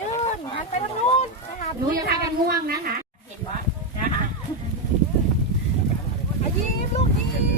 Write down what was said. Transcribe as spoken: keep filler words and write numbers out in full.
หันไปทางนู้น หนูอย่าพากันง่วงนะคะ เห็นว่านะคะ ยิ้มลูกยิ้ม